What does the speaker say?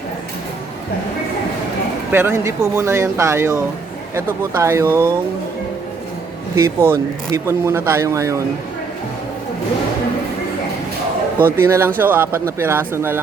Pero hindi po muna yan tayo. Ito po tayong hipon. Hipon muna tayo ngayon. Konti na lang siya, o, apat na piraso na lang.